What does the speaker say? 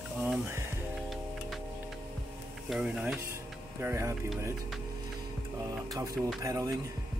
Very nice, very happy with it. Comfortable pedaling.